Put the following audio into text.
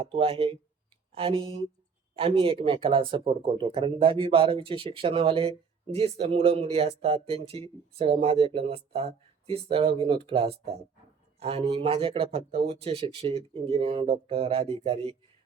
नातू आहे आणि आम्ही एकमेकाला सपोर्ट करतो. कारण 10वी 12वीचे शिक्षणावाले जी मुलं मुली असतात त्यांची स्थळं माझ्याकडं नसतात, ती स्थळं विनोदकडं असतात. आणि माझ्याकडं फक्त उच्च शिक्षित इंजिनियर, डॉक्टर, अधिकारी.